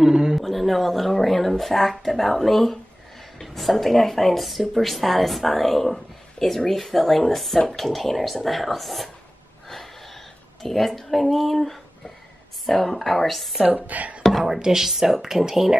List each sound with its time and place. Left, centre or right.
0.0 s a sound: centre
0.4 s speech: centre
10.6 s speech: centre
13.6 s a woman's voice: right
14.4 s speech: centre